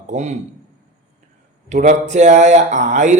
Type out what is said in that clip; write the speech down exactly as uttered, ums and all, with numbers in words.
തുടർച്ചയായ ആയിരം.